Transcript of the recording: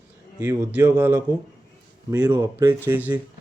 ఈ ఉద్యోగాలకు మీరు అప్లై చేసి.